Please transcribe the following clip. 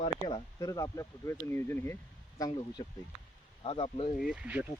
पार केला तरच आपल्या फुटव्याचं नियोजन हे चांगलं होऊ शकते. आज आपलं हे जेठा.